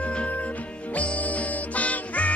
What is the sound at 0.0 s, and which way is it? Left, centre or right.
Music, left.